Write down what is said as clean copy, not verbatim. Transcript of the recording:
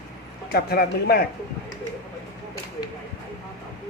จับถนัดมือมาก